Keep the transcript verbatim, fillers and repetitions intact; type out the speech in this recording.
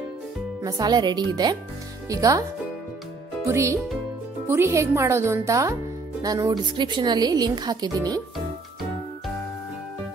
ಮಸಾಲೆ ರೆಡಿ ಇದೆ. ಈಗ ಪುರಿ ಪುರಿ ಹೇಗೆ ಮಾಡೋದು ಅಂತ ನಾನು ಡಿಸ್ಕ್ರಿಪ್ಷನಲ್ಲಿ ಲಿಂಕ್ ಹಾಕಿದ್ದೀನಿ.